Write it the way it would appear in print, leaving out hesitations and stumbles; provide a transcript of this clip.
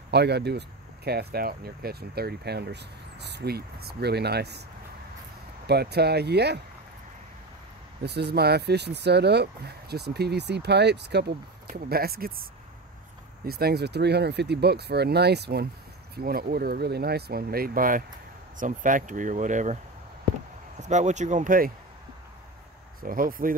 All you gotta do is cast out and you're catching 30 pounders. Sweet. It's really nice. But yeah, this is my fishing setup. Just some PVC pipes, couple baskets. These things are 350 bucks for a nice one. If you want to order a really nice one made by some factory or whatever, that's about what you're gonna pay. So hopefully